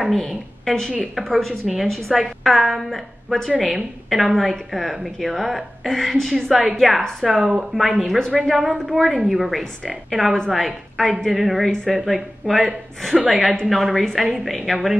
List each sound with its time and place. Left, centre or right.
0.1 s a woman's voice: centre
1.9 s a woman's voice: centre
6.5 s a woman's voice: right
6.8 s a woman's voice: centre
13.3 s a woman's voice: centre
13.7 s a woman's voice: centre